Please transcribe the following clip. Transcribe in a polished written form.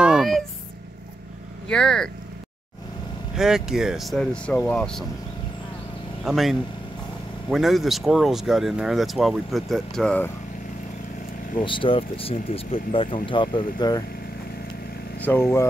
Yurt. Heck yes, that is so awesome. I mean, we knew the squirrels got in there. That's why we put that little stuff that Cynthia's putting back on top of it there. So,